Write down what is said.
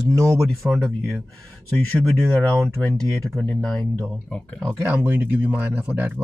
Nobody in front of you, so you should be doing around 28 or 29 though. Okay. Okay, I'm going to give you minor for that one.